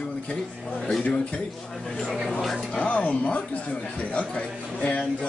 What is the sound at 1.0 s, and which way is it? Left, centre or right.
Speech, left.